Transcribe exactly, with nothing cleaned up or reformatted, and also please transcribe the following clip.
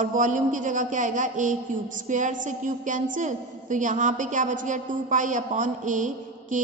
और वॉल्यूम की जगह क्या आएगा? ए क्यूब। स्क्वायर से क्यूब कैंसिल, तो यहाँ पे क्या बच गया? Two pi upon A. K.